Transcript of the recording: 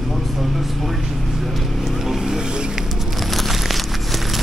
Abi Serdar Spor'a gideceğiz biz ya.